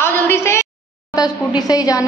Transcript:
आओ जल्दी से, तो स्कूटी से ही जाना।